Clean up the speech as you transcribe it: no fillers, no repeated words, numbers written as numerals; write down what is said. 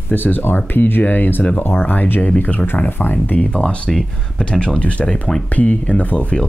This is RPJ instead of RIJ because we're trying to find the velocity potential induced at a point P in the flow field.